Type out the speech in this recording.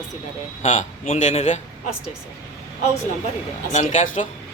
ಇದ್ದಾರೆ. ಹಾಂ, ಮುಂದೇನಿದೆ? ಅಷ್ಟೇ sir, house number ಇದೆ. ನನ್ನ ಕ್ಯಾಸ್ಟು?